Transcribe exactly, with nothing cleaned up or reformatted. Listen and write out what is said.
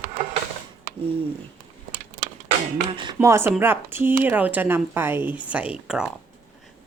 นี่ ใหญ่มากเหมาะสำหรับที่เราจะนำไปใส่กรอบ